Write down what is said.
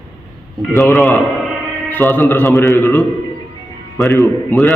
గౌరవ స్వాతంత్ర సమరయోధుడు మరియు ముదిరాజ్.